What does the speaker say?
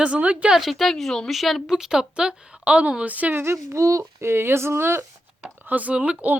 Yazılı gerçekten güzel olmuş. Yani bu kitapta almamın sebebi bu yazılı hazırlık olması.